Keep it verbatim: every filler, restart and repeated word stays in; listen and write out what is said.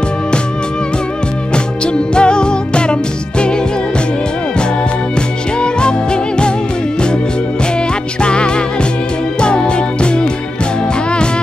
To know that I'm still in love, sure up in love with you. Yeah, I tried if you want me to. I